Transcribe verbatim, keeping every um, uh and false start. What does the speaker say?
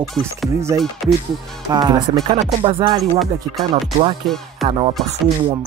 Kuisikiliza hii clip. Inasemekana kwamba Zari waga akikaa na watoto wake anawapa sumu.